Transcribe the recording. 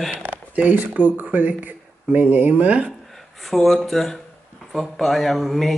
Deze boek wil ik meenemen voor een paar jaar.